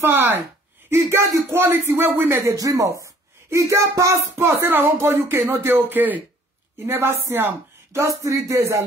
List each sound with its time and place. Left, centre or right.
0.0 s speech: right
1.5 s speech: right
2.3 s speech: right